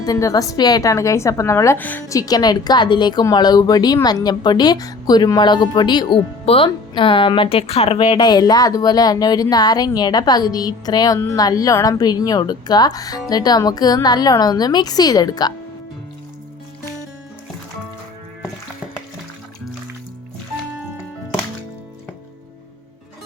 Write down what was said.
Recipe ആയിട്ടാണ് guys. അപ്പോൾ നമ്മൾ ചിക്കൻ എടുക്കുക, അതിലേക്ക് മുളക് പൊടി, മഞ്ഞൾപ്പൊടി, കുരുമുളക് പൊടി, ഉപ്പ്, മറ്റേ കറുവയുടെ ഇല, അതുപോലെ തന്നെ ഒരു നാരങ്ങയുടെ പകുതി, ഇത്രയും ഒന്ന് നല്ലോണം പിഴിഞ്ഞ് കൊടുക്കുക. എന്നിട്ട് നമുക്ക് നല്ലോണം ഒന്ന് മിക്സ് ചെയ്തെടുക്കാം.